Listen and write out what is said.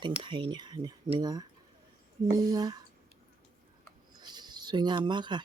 แตงไทยเนี่ยค่ะเนี่ยเนื้อ สวยงามมากค่ะ